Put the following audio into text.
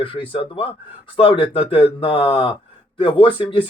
Т-62, ставлять на Т-80.